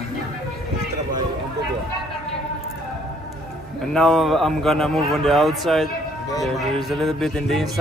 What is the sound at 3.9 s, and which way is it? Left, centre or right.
Speech, centre.